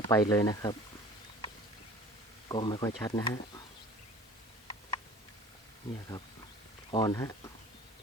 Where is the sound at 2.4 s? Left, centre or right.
Centre.